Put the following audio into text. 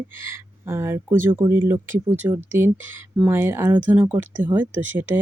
আর কোজাগরী লক্ষ্মী পুজোর দিন মায়ের আরাধনা করতে হয়, তো সেটাই।